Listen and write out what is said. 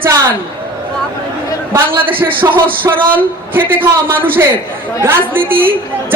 চান বাংলাদেশের সহজ সরল খেটে খাওয়া মানুষের রাজনীতি।